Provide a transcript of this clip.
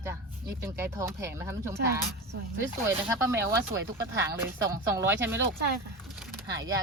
จ้ะนี่เป็นไก่ทองแผงนะคะท่านผู้ชมค่ะ ใช่ค่ะสวย สวยๆนะคะป้าแมวว่าสวยทุกกระถางเลย200ใช่ไหมลูก ใช่ค่ะ หายาก